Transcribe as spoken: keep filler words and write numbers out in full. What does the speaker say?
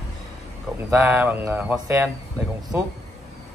Cổng ra bằng hoa sen, đây cổng súp.